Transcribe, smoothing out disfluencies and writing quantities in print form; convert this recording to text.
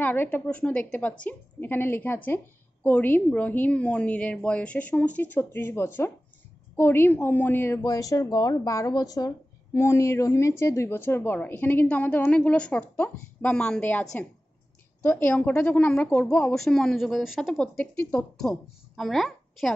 আরও একটা প্রশ্ন দেখতে পাচ্ছি, এখানে লেখা আছে করিম, রহিম, মনিরের বয়সের সমষ্টি 36 বছর। করিম ও মনিরের বয়সের গড় 12 বছর। মনির রহিমের চেয়ে 2 বছর বড়। এখানে কিন্তু আমাদের অনেকগুলো শর্ত বা মান দেয়া আছে। তো এই অঙ্কটা যখন আমরা করব অবশ্যই মনোযোগের সাথে প্রত্যেকটি তথ্য আমরা খেয়াল।